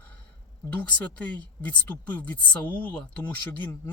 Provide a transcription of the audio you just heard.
Дух Святий відступив від Саула, тому що він